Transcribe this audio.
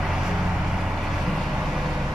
(no speech)